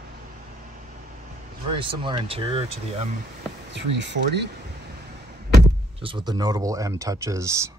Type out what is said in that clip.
Very similar interior to the M340, just with the notable M touches.